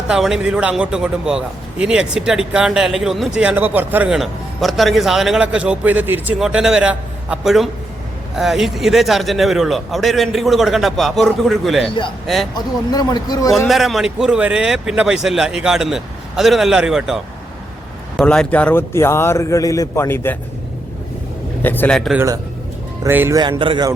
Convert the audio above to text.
തവണയും ഇതിലൂടെ അങ്ങോട്ടും ഇങ്ങോട്ടും പോകാം. ഇനി എക്സിറ്റ് അടിക്കാണ്ട് അല്ലെങ്കിൽ ഒന്നും ചെയ്യാണ്ട് പുറത്തിറങ്ങണം. പുറത്തിറങ്ങി സാധനങ്ങളൊക്കെ ഷോപ്പ് ചെയ്ത് തിരിച്ച് ഇങ്ങോട്ട് തന്നെ വരാം. അപ്പോഴും ഇതേ ചാർജ് തന്നെ വരുള്ളൂ. അവിടെ ഒരു എൻട്രി കൂടി കൊടുക്കണ്ടപ്പാ. അപ്പോൾ ഉറുപ്പി കൊടുക്കൂലേ? അത് 1.5 മണിക്കൂർ വരെ. 1.5 മണിക്കൂർ വരെ പിന്നെ പൈസ ഇല്ല ഈ കാർഡിന്ന്. അതൊരു നല്ല അറിവ് കേട്ടോ. 966-കളിൽ പണിത എക്സലേറ്ററുകൾ, റെയിൽവേ അണ്ടർഗ്രൗണ്ട്.